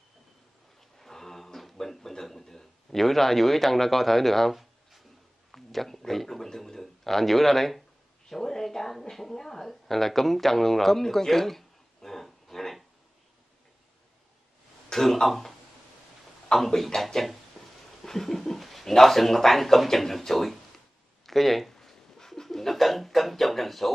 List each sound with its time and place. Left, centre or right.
0.7 s a sound: centre
5.5 s speech: centre
14.9 s speech: left
15.2 s speech: centre
16.5 s speech: centre
18.0 s a sound: centre
18.6 s speech: centre